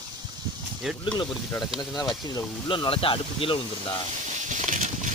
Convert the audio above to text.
உள்ளுங்களை பொறுக்கிட்டோட சின்ன சின்னதாக வச்சு இதில் உள்ள நுழைச்சா அடுப்பு கீழே விழுந்துருந்தா.